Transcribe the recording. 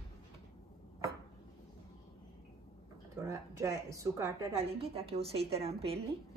थोड़ा ड्राई सूखा आटा डालेंगे ताकि वो सही तरह हम पेल लें।